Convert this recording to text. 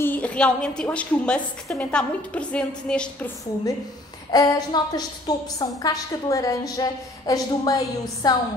Realmente eu acho que o musk também está muito presente neste perfume. As notas de topo são casca de laranja, as do meio são